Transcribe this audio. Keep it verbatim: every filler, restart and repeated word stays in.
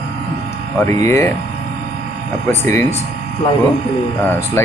और ये आपका सिरिंज को स्लाइड।